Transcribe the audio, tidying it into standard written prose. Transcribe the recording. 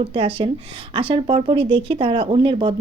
করতে আসেন, আসার পরপরই দেখি তারা অন্যের।